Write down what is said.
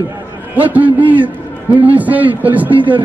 What we mean when we say Palestinian.